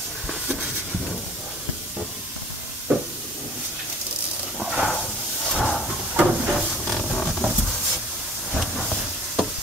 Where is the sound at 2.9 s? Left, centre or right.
Right.